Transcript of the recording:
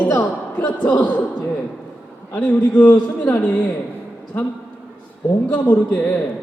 그죠? 그렇죠. 예. 아니 우리 그 수미란이 참 뭔가 모르게.